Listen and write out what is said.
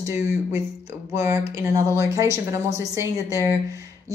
To do with work in another location, but I'm also seeing that